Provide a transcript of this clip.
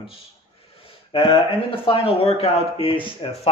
And then the final workout is